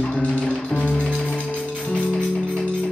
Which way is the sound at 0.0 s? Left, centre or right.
Left.